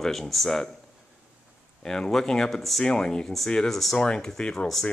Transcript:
Television set. And looking up at the ceiling, you can see it is a soaring cathedral ceiling.